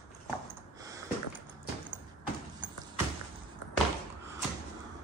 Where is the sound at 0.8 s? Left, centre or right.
Centre.